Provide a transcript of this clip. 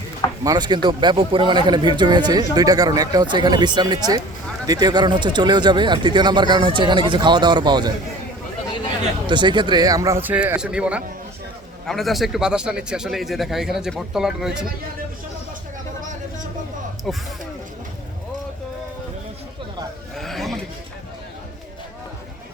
মানুষ কিন্তু ব্যাপক পরিমাণে এখানে ভিড় জমিয়েছে দুইটা কারণে। একটা হচ্ছে এখানে বিশ্রাম নিচ্ছে, দ্বিতীয় কারণ হচ্ছে চলেও যাবে, আর তৃতীয় নাম্বার কারণ হচ্ছে এখানে কিছু খাওয়া দাওয়ারও পাওয়া যায়। তো সেই ক্ষেত্রে আমরা হচ্ছে কিছু নিব না, আমরা জাস্ট একটু বাতাসটা নিচ্ছি। আসলে এই যে দেখা, এখানে যে বটতলাটা রয়েছে, উফ।